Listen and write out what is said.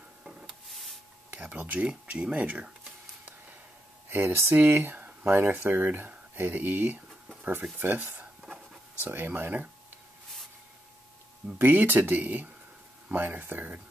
Capital G, G major. A to C, minor third, A to E, perfect fifth, so A minor. B to D, minor third.